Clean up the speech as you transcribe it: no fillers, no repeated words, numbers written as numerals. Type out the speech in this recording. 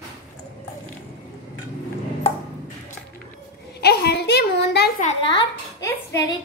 A healthy moong dal salad is ready.